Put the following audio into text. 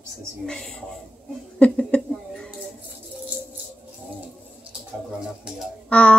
As you usually call them. Oh, look how grown up we are.